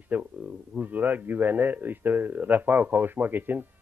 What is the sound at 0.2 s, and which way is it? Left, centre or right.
A man's voice, right.